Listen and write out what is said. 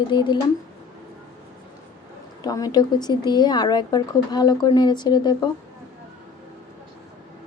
দিয়ে দিলাম। টমেটো কুচি দিয়ে আরও একবার খুব ভালো করে নেড়ে চেড়ে দেব।